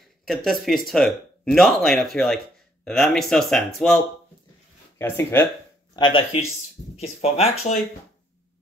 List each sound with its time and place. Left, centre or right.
0.3 s speech: centre
5.9 s speech: left